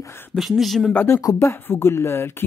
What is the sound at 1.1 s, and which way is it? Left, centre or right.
Speech, left.